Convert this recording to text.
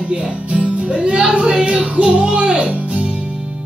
Левый хуй!